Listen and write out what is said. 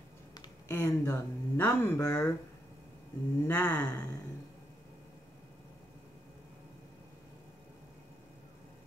And the number 9.